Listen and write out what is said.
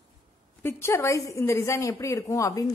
Picture wise இந்த design எப்படி இருக்கும் அப்படின்னு.